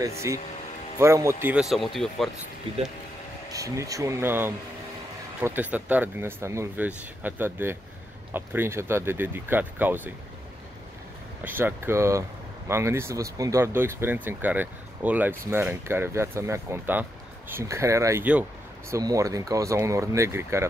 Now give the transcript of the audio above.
Zi, fără motive sau motive foarte stupide, și niciun protestatar din ăsta nu-l vezi atât de aprins și atât de dedicat cauzei. Așa că m-am gândit să vă spun doar două experiențe în care All Lives Matter, în care viața mea conta și în care era eu să mor din cauza unor negri care